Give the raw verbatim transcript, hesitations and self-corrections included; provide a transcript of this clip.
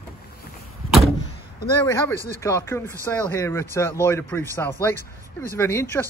And there we have it. So this car currently for sale here at uh, Lloyd Approved South Lakes. If it's of any interest,